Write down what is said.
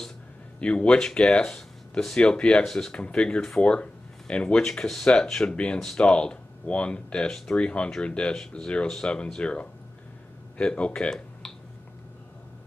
You which gas the CLPX is configured for and which cassette should be installed, 1-300-070. Hit OK.